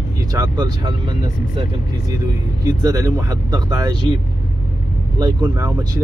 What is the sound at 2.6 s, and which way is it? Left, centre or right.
Speech, centre.